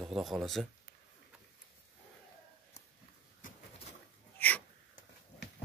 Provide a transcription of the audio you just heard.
Xudo xolasa.